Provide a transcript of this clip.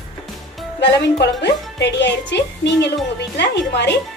வெலை மீன் குழம்பு ரெடி ஆயிருச்சு. நீங்களும் உங்கள் வீட்டில் இது மாதிரி